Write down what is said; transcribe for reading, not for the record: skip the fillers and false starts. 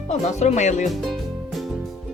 Ondan sonra mayalayalım.